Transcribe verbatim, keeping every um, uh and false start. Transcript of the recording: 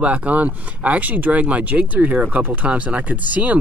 Back on. I actually dragged my jig through here a couple times and I could see him.